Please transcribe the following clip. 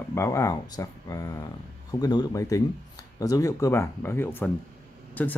Báo ảo sạc không kết nối được máy tính. Đó dấu hiệu cơ bản báo hiệu phần chân sạc.